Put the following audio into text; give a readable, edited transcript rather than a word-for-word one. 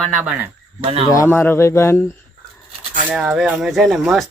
ના બને. જો આ મારો ભાઈબંધ. અને હવે અમે છે ને મસ્ત.